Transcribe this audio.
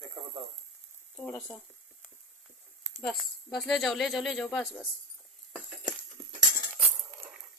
देखा बताओ। थोड़ा सा बस बस, ले जाओ ले जाओ ले जाओ, बस बस।